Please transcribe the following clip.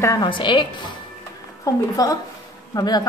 Ta nó sẽ không bị vỡ. Và bây giờ các